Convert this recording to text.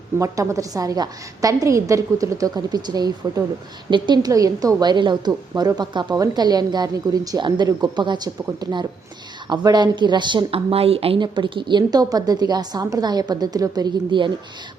మొట్టమొదటిసారిగా తండ్రి ఇద్దరి కూతుళ్లతో కనిపించిన ఈ ఫోటోలు నెట్టింట్లో ఎంతో వైరల్ అవుతూ మరోపక్క పవన్ కళ్యాణ్ గారిని గురించి అందరూ గొప్పగా చెప్పుకుంటున్నారు. అవ్వడానికి రష్యన్ అమ్మాయి అయినప్పటికీ ఎంతో పద్ధతిగా సాంప్రదాయ పద్ధతిలో పెరిగింది అని.